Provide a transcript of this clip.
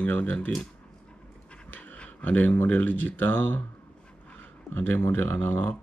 Tinggal ganti. Ada yang model digital, ada yang model analog.